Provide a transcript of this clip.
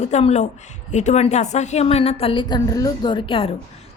జీవితంలో ఇటువంటి అసహ్యమైన తల్లిదండ్రులు దొరికారు.